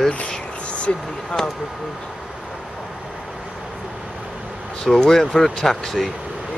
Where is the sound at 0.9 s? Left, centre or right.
Left.